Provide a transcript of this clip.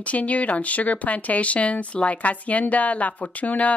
Continued on sugar plantations like Hacienda La Fortuna.